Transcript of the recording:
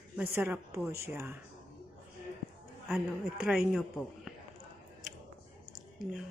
Masarap po siya. Ano, i-try nyo po. Yan.